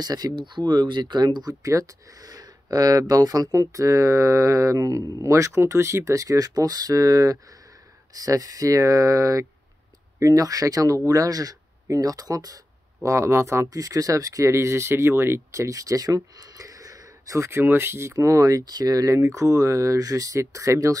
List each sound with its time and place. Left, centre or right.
0.0 s speech: right
13.0 s speech: right